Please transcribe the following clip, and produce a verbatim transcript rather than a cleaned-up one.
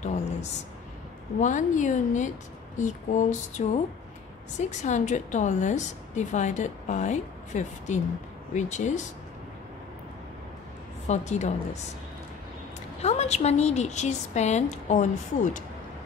Dollars. One unit equals to six hundred dollars divided by fifteen, which is forty dollars. How much money did she spend on food?